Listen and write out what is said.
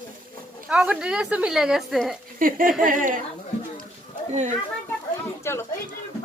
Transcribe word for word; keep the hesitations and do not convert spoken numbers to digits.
আমাকে ড্রেস তো মিলে গেছে। চলো।